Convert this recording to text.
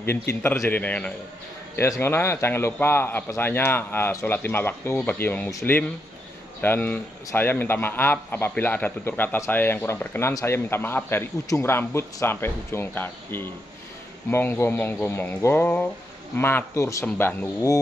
Ben pinter jadi ngono. Ya ngono, jangan lupa pesannya sholat 5 waktu bagi yang muslim. Dan saya minta maaf apabila ada tutur kata saya yang kurang berkenan, saya minta maaf dari ujung rambut sampai ujung kaki. Monggo monggo monggo, matur sembah nuwun.